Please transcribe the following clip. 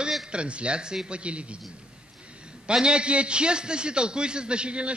Трансляции по телевидению. Понятие честности толкуется значительно.